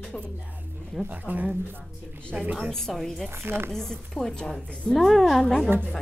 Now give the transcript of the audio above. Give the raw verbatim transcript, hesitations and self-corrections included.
That's fine. Shame, I'm sorry, that's not, this is poor jokes. No, I love it.